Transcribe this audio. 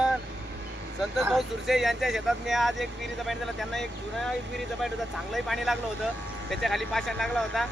संतोष भाऊ सुरसे यांच्या शेतात मी आज एक विहिरीचा पाणी दिला. त्यांना एक जुना एक विहिरीचा पाणी होता, चांगलंही पाणी लागलं होतं, त्याच्या खाली पाषाण लागला होता.